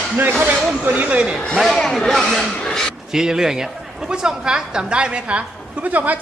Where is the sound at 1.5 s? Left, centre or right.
Centre.